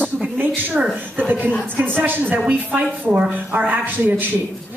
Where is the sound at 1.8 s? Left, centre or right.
Right.